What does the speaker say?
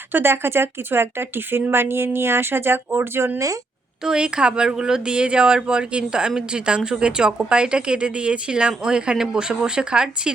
তো দেখা যাক, কিছু একটা টিফিন বানিয়ে নিয়ে আসা যাক ওর জন্যে। তো এই খাবারগুলো দিয়ে যাওয়ার পর কিন্তু আমি ধৃতাংশুকে চকোপাইটা কেটে দিয়েছিলাম, ও এখানে বসে বসে খাচ্ছিল।